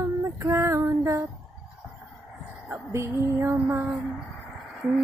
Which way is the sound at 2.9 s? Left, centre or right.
Right.